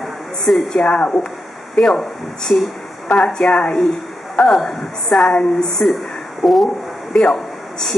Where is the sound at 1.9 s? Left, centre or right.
Centre.